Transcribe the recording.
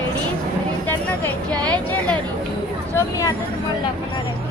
Ladies आणि त्यांना घ्यायची आहे ज्वेलरी. सो मी आता तुम्हाला दाखवणार आहे.